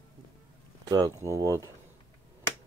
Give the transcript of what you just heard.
Так, ну вот.